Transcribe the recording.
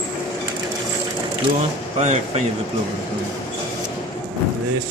Pluło? Panie, jak fajnie wypluło. Jeszcze.